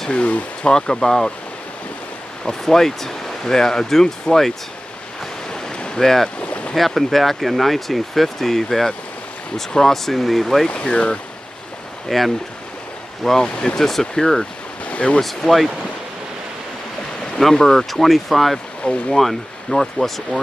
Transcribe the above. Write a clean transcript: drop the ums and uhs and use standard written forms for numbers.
To talk about a flight, a doomed flight that happened back in 1950 that was crossing the lake here, and well, it disappeared. It was flight number 2501, Northwest.